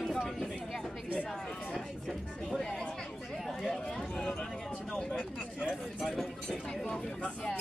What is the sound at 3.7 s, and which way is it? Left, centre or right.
Run, centre.